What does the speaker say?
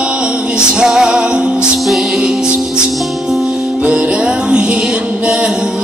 Is hard space between, but I'm here now.